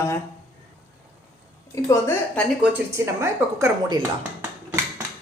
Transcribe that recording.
இப்போ வந்து தண்ணி கொதிச்சிருச்சு. நம்ம இப்போ குக்கரை மூடிடலாம்.